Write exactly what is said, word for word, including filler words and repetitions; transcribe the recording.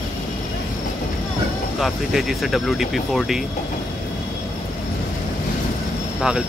काफ़ी तेज़ी से W D P four D Bhagalpur.